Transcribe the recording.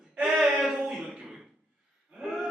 에도 이런 느낌으로.